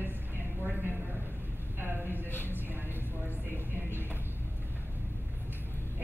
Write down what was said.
And board member of Musicians United for Safe Energy.